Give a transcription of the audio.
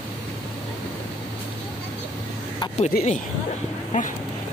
Apa dik ni? Hah?